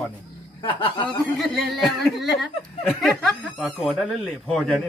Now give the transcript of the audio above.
န့ၣ် ပှၤကိးဒၣ်လၢလဲၤဖီယၤန့